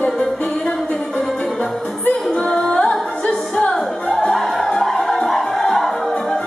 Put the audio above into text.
Зима.